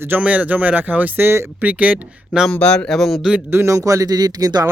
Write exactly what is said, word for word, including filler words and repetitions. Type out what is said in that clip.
জমে জমে রাখা হয়েছে। প্রিকেট নাম্বার এবং দুই দুই নং কোয়ালিটির ইট কিন্তু।